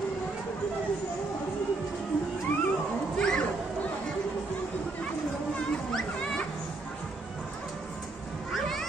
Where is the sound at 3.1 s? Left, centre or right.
Centre.